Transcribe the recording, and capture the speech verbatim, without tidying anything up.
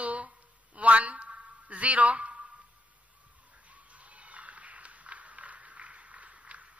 Two, one, zero.